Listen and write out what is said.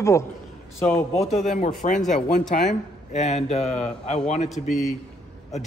So both of them were friends at one time, and I wanted to be a